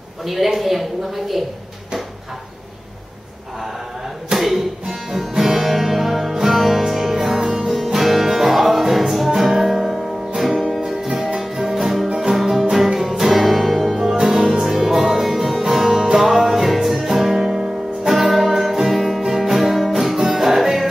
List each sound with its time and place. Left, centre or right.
0.2 s a woman's voice: centre
4.4 s music: centre
10.8 s music: centre
13.3 s music: centre
14.2 s music: centre